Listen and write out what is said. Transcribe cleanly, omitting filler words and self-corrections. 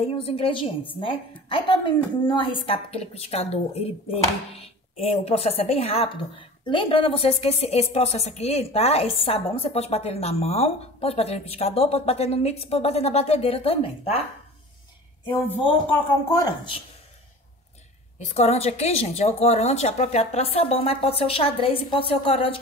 Os ingredientes, né? Aí, pra não arriscar, porque o liquidificador, o processo é bem rápido. Lembrando a vocês que esse processo aqui, tá? Esse sabão, você pode bater ele na mão, pode bater no liquidificador, pode bater no mix, pode bater na batedeira também, tá? Eu vou colocar um corante. Esse corante aqui, gente, é o corante apropriado para sabão, mas pode ser o xadrez e pode ser o corante.